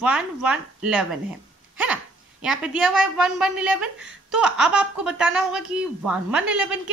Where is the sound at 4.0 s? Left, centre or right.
Right.